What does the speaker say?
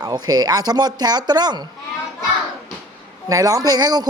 โอเคอ่ะทั้งหมดแถวตรง ไหนร้องเพลงให้คุณครู